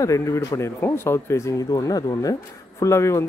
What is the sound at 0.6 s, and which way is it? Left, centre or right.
Speech, left.